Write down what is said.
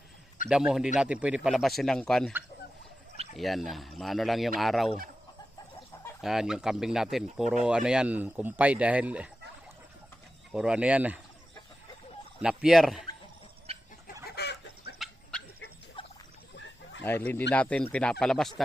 Damo, hindi natin pwede palabasin ng kan. Yan, maano lang yung araw. Yan, yung kambing natin. Puro ano yan, kumpay dahil puro ano yan, napier. Dahil hindi natin pinapalabas.